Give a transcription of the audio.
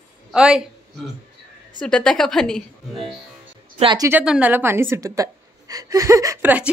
ओय, सुटत आहे का पाणी? प्राचीच्या तोंडाला पाणी सुटत आहे. प्राची.